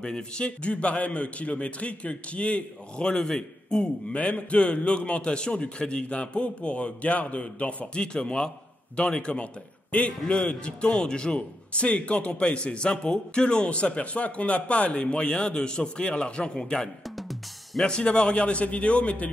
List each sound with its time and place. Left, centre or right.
0.0 s a man's voice: left
4.1 s a man's voice: left
11.3 s a man's voice: left